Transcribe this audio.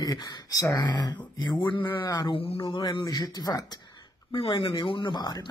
Sa, 'e juorne addò uno vene cierti fatte, mi vengono 'e juorne pari.